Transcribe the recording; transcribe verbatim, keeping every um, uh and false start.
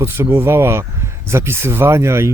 Potrzebowała zapisywania.